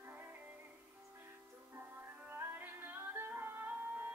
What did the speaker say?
Don't wanna write another.